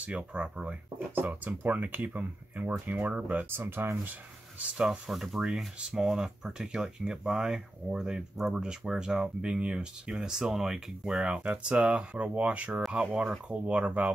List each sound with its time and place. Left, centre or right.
0.0 s speech: right
0.9 s speech: right
3.4 s speech: right
4.6 s speech: right
4.8 s speech: centre; by 14.1 s right